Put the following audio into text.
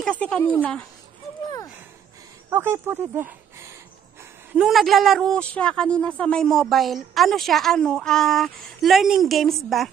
Kasi kanina. Okay, put it there. Nung naglalaro siya kanina sa may mobile, ano siya, learning games ba?